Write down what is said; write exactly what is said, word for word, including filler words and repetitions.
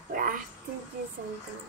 I have to do something.